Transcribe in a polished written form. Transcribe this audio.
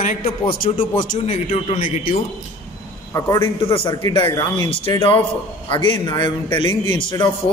Connect positive to positive, negative to negative. According to the circuit diagram, instead of, again I am telling, instead of 4